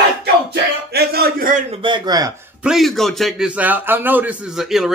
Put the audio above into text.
Let's go, champ. That's all you heard in the background. Please go check this out. I know this is an